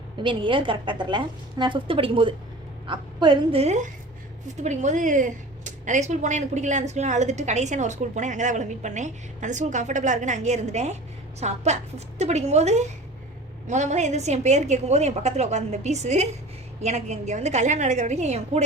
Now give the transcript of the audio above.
Maybe எனக்கு year கரெக்டாக தெரில. நான் ஃபிஃப்த்து படிக்கும்போது, அப்போ இருந்து ஃபிஃப்த்து படிக்கும்போது நிறைய ஸ்கூல் போனேன். எனக்கு பிடிக்கல அந்த ஸ்கூலில். அழுதுட்டு கடைசியாக நான் ஒரு ஸ்கூல் போனேன். அங்கே தான் அவளை மீட் பண்ணேன். அந்த ஸ்கூல் கம்ஃபர்டபுளாக இருக்குன்னு அங்கேயே இருந்துட்டேன். ஸோ அப்போ ஃபிஃப்த்து படிக்கும்போது முத முத எந்திரிச்சு என் பேர் கேட்கும்போது என் பக்கத்தில் உட்காந்த பீஸு எனக்கு இங்கே வந்து கல்யாணம் நடக்கிற வரைக்கும் என் கூட.